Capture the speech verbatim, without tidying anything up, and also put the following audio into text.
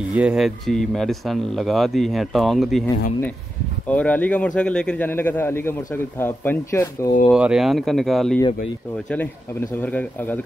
ये है जी मेडिसिन लगा दी है, टांग दी है हमने। और अली का मोटरसाइकिल लेकर जाने लगा था, अली का मोटरसाइकिल था पंचर, तो अरियान का निकाल लिया भाई। तो चलें अपने सफ़र का आगाज़।